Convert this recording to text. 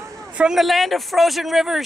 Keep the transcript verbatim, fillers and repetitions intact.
From the land of frozen rivers.